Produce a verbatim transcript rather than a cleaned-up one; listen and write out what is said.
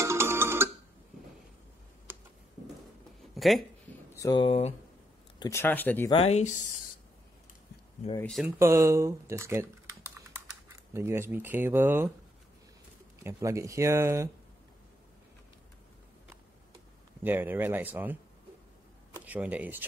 Okay, so to charge the device, very simple, just get the U S B cable and plug it here. There, the red light's on, showing that it's